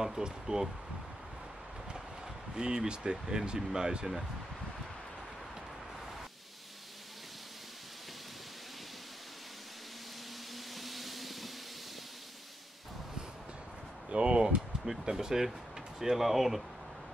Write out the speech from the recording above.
Tuosta tuo tiiviste ensimmäisenä. Joo, nyttenpä se siellä on.